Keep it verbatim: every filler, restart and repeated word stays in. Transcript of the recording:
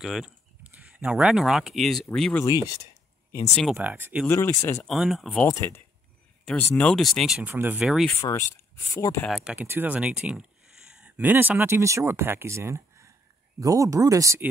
Good. Now, Ragnarok is re-released in single packs. It literally says unvaulted. There's no distinction from the very first four-pack back in two thousand eighteen. Menace, I'm not even sure what pack he's in. Gold Brutus